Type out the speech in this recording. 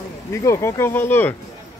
Amigo, qual que é o valor?